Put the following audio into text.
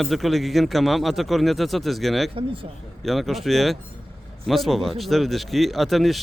Do kolegi Gienka mam, a to kornieta co to jest, Gienek? Samica. I ona kosztuje? Masłowa, 4 dyszki, a ten.